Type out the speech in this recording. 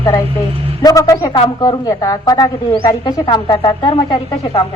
करायचे, लोक कसे काम करून घेतात, पदाधिकारी कसे काम करतात, कर्मचारी कसे काम करतात.